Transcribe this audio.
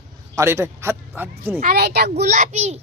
আর এটা হাত হাত দিতে নেই। আর এটা গোলাপি।